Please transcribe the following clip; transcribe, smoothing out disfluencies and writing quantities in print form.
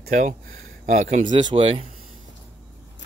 Tell. Comes this way.